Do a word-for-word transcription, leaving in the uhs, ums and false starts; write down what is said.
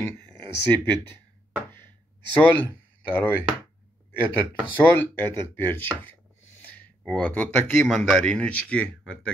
Сыпет соль, второй этот соль, этот перчик. Вот, вот такие мандариночки, вот такие.